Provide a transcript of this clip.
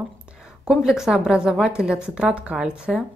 комплексообразователя цитрат кальция.